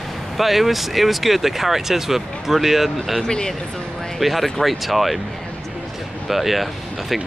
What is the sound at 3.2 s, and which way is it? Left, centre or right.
Speech, centre.